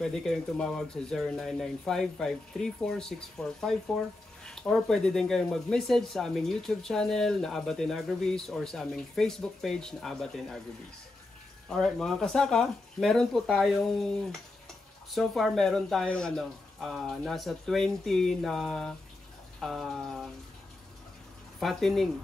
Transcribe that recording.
Pwede kayong tumawag sa 0995-534-6454 or pwede din kayong mag-message sa aming YouTube channel na Abatin Agribiz or sa aming Facebook page na Abatin Agribiz. Alright mga kasaka, meron po tayong, so far meron tayong nasa 20 na fattening.